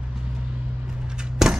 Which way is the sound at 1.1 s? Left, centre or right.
Centre.